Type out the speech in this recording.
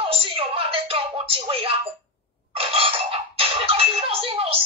See your mouth dey talk good thing wey happen. Because you know say no.